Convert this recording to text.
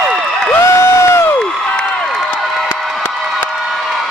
Woo!